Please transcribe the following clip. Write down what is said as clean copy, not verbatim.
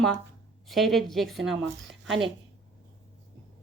Ama seyredeceksin ama hani.